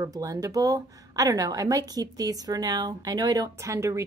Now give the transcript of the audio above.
Blendable. I don't know, I might keep these for now. I know I don't tend to reach